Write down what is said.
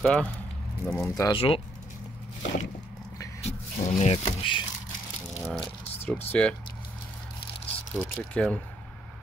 Do montażu. Mamy jakąś instrukcję z kluczykiem.